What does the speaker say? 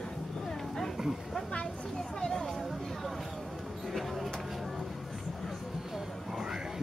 All right.